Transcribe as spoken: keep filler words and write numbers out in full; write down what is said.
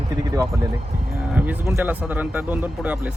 किती किती वापरलेले? अं, वीस गुंठ्याला साधारणतः दोन दोन पुढे आपले.